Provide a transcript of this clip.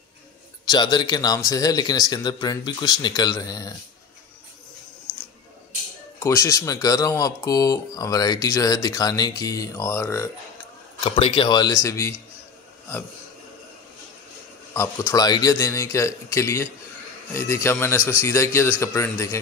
चादर के नाम से है, लेकिन इसके अंदर प्रिंट भी कुछ निकल रहे हैं। कोशिश मैं कर रहा हूँ आपको वैरायटी जो है दिखाने की और कपड़े के हवाले से भी अब आपको थोड़ा आइडिया देने के लिए। ये देखिए, अब मैंने इसको सीधा किया तो इसका प्रिंट देखें।